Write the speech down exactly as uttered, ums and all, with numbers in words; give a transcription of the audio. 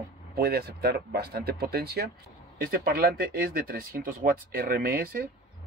Puede aceptar bastante potencia. Este parlante es de trescientos watts R M S.